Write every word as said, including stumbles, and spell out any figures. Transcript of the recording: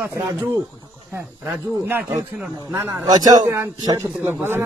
রাজু, রাজু। না, কেউ ছিল না। না না। আচ্ছা, ষাট সত্তর লাখ।